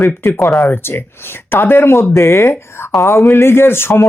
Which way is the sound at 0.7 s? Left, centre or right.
Left.